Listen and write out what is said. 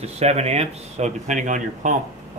To 7 amps, so depending on your pump,